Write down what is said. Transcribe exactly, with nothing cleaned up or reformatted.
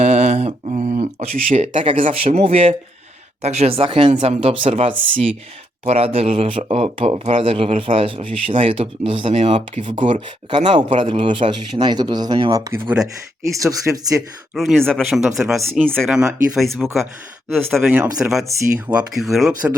Mm, oczywiście, tak jak zawsze mówię, także zachęcam do obserwacji Porady, Porady Rower oczywiście na YouTube, do zostawienia łapki w górę, kanału Porady Rower oczywiście na YouTube, do zostawienia łapki w górę i subskrypcję. Również zapraszam do obserwacji Instagrama i Facebooka, do zostawienia obserwacji, łapki w górę lub serduszka.